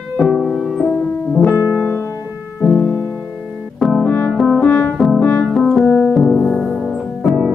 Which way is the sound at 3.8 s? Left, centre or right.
Centre.